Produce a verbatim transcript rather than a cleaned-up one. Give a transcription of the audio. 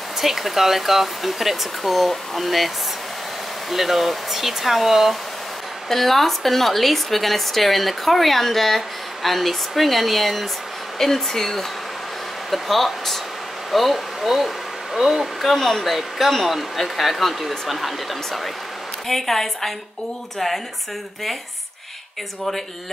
Take the garlic off and put it to cool on this little tea towel. Then last but not least, we're gonna stir in the coriander and the spring onions into the pot. Oh, oh, oh, come on, babe, come on. Okay, I can't do this one-handed, I'm sorry. Hey guys, I'm all done. So this is what it looks